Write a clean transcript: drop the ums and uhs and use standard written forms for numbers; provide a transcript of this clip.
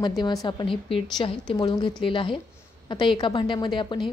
मध्यम असं आपण हे पीठ जे आहे ते मळून घेतलेलं आहे. आता एका भांड्यामध्ये आपण हे